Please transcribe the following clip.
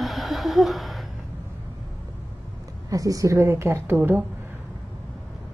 Así sirve de que Arturo.